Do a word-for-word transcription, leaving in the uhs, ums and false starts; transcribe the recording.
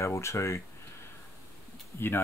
Able to, you know,